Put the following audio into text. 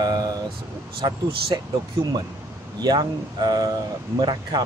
Satu set dokumen yang merakam.